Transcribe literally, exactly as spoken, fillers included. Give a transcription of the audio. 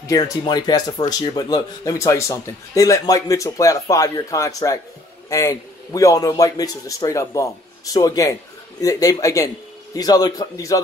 Guaranteed money past the first year. But look, let me tell you something. They let Mike Mitchell play out a five-year contract, and we all know Mike Mitchell's a straight-up bum. So again, they again these other these other.